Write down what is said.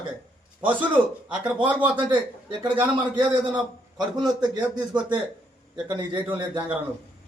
పశువులు అక్కడ పోలిపోతుంటే ఇక్కడ కానీ మన గేదె ఏదైనా కడుపులో వస్తే గేదె తీసుకొస్తే ఇక్కడ నీకు చేయటం లేదు జంగరా నువ్వు.